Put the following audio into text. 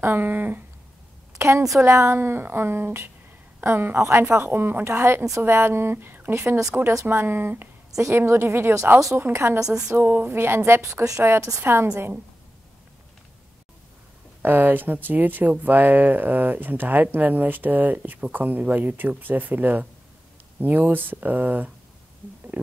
Kennenzulernen und auch einfach um unterhalten zu werden. Und ich finde es gut, dass man sich eben so die Videos aussuchen kann. Das ist so wie ein selbstgesteuertes Fernsehen. Ich nutze YouTube, weil ich unterhalten werden möchte. Ich bekomme über YouTube sehr viele News.